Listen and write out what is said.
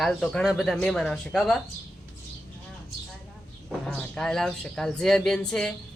કાલ તો ઘણા બધા મહેમાન આવશે કાબા? હા, કાલ આવશે. કાલ જયાબેન છે.